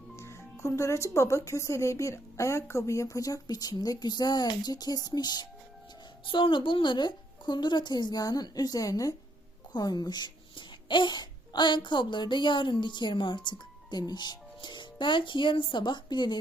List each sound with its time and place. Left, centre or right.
0.2 s speech: left
6.2 s a woman's voice: left
9.7 s a child's voice: left